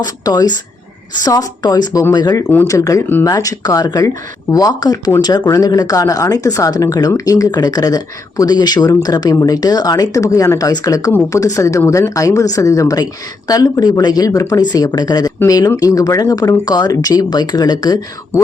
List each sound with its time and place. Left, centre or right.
0.0 s speech: left
14.6 s speech: left